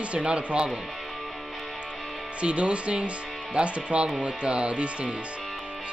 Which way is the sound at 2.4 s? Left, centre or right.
Right.